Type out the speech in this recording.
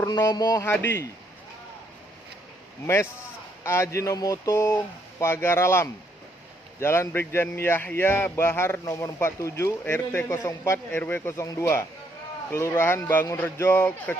Purnomo Hadi, Mes Ajinomoto Pagaralam, Jalan Brigjen Yahya Bahar nomor 47, RT 04 RW 02, Kelurahan Bangunrejo,